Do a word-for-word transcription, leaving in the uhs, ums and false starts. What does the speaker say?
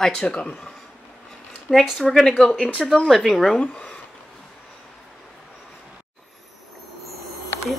I took 'em. Next, we're gonna go into the living room. It